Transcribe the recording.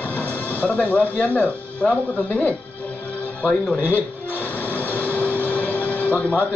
මට දැන් ඔයා කියන්න ඔයා මොකද මෙහෙ? ඔයා ඉන්න ඕනේ එහෙ. ඔයාගේ මහත්තයා.